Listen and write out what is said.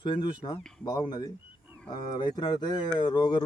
చేను చూసిన బాగున్నది. రైతుని అడిగితే రోగ.